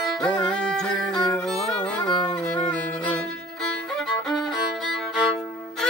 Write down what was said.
Ben seni alırım.